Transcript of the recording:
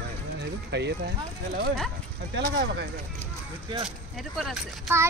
সেইটো খাৰিয়ে। সেইটো ক'ত আছে?